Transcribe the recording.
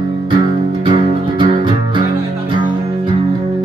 (no speech)